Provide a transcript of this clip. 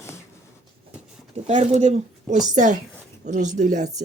Тепер будемо ось це роздивлятися.